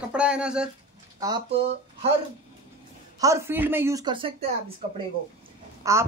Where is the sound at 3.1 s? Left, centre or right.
Centre.